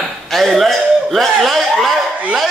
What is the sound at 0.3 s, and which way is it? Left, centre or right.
Chuckle, centre.